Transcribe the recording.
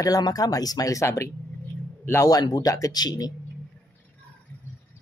Dalam mahkamah Ismail Sabri lawan budak kecil ni.